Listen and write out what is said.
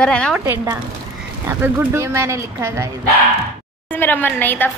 है ना वो टेढ़ा, यहाँ पे गुड्डू, ये मैंने लिखा है गाइस। मेरा मन नहीं था।